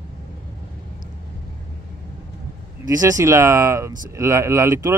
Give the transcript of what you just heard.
Dice si la lectura